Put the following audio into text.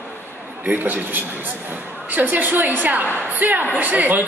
여기까지 해주시면 되겠습니다. 首先说一下，虽然不是。